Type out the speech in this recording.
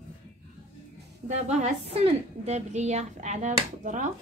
دابا ها السمن داب ليا على الخضرة.